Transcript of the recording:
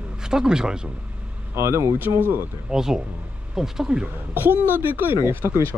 2組しかないですよね。あ、でもうちもそうだったよ。あ、そう。多分2組じゃない？こんなでかいのに2組しか。